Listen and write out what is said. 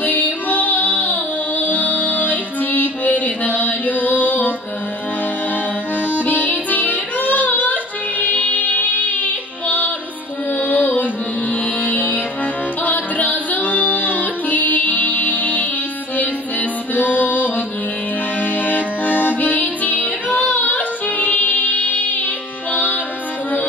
Мой теперь далеко, ветерочек парус клонит, от разлуки сердце стонет. Ветерочек парус.